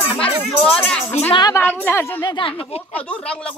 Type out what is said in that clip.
हमारे जोर। ना बाबूला सुने जाने। वो कदू रंग।